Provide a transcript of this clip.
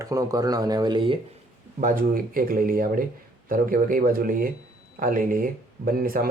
ખૂણો, કર્ણ અને હવે લઈએ બાજુ એક લઈ લઈએ આપણે. ધારો કે હવે કઈ બાજુ લઈએ? આ લઈ લઈએ. બંને સામે.